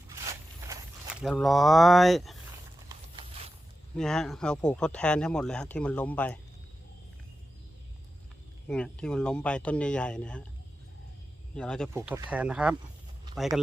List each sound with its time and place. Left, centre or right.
0.7 s speech: centre
2.9 s a sound: right
3.9 s speech: centre
8.6 s speech: centre
11.5 s speech: centre